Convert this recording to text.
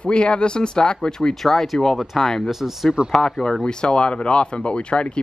If we have this in stock, which we try to all the time, this is super popular and we sell out of it often, but we try to keep